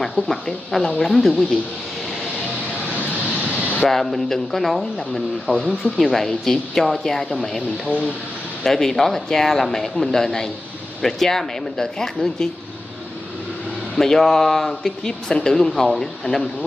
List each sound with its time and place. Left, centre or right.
0.1 s speech: centre
3.3 s vehicle: left
3.8 s speech: centre
5.5 s speech: left
5.9 s speech: centre
8.6 s speech: centre
13.9 s speech: centre